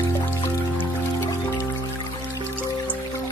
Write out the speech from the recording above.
(no speech)